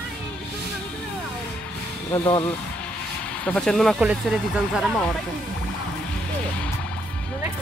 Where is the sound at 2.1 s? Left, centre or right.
Centre.